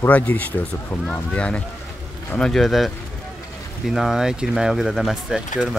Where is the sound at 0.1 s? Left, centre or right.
Left.